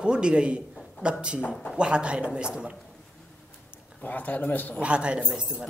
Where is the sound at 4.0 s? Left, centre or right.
Left.